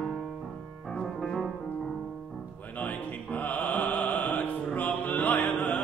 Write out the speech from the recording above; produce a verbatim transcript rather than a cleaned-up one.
When I came back from Lyonnesse.